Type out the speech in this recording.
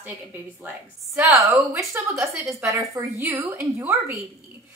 And baby's legs. So, which double gusset is better for you and your baby?